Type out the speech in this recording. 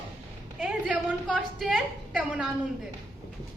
এ যেমন কষ্টের তেমন আনন্দের।